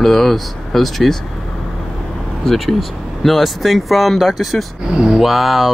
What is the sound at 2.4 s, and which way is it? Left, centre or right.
Speech, centre.